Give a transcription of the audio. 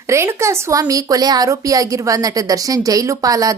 ರೇಣುಕಾಸ್ವಾಮಿ ಕೊಲೆ ಆರೋಪಿಯಾಗಿರುವ ನಟ ದರ್ಶನ್ ಜೈಲು ಪಾಲಾದ.